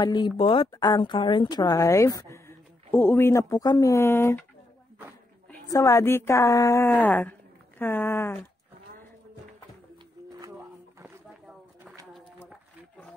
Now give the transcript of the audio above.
Malibot ang Karen Tribe. Uuwi na po kami. Sawadi ka. Ka.